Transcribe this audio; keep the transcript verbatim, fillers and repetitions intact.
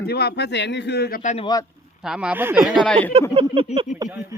ที่ว่าพระแสงนี่คือกัปตันบอกว่าถามหาพระแสงอะไร ไม่ใช่